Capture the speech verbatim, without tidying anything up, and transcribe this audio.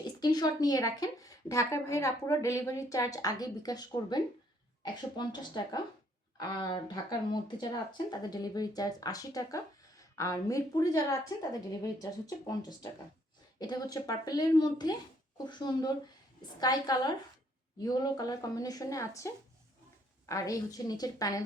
Screenshot নিয়ে রাখেন। ঢাকার বাইরের আপুরা ডেলিভারি চার্জ আগে বিকাশ করবেন একশো পঞ্চাশ টাকা, আর ঢাকার মধ্যে যারা আছেন তাদের ডেলিভারি চার্জ আশি টাকা, আর মিরপুরে যারা আছেন তাদের ডেলিভারি চার্জ হচ্ছে পঞ্চাশ টাকা। এটা হচ্ছে পার্পেলের মধ্যে খুব সুন্দর sky colour, yellow colour কম্বিনেশনে আছে। আর এই হচ্ছে নিচের প্যানেল।